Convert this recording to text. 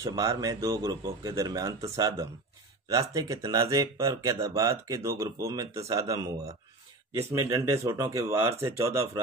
शुमार में दो ग्रुपों के दरमियान तसादम। रास्ते के तनाज़े पर कैदाबाद के दो ग्रुपों में तसादम हुआ, जिसमें डंडे सोटों के वार से 14 अफराद।